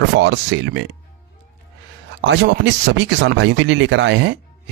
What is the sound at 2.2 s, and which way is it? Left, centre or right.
Speech, right.